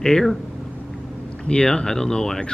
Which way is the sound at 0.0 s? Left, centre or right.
Centre.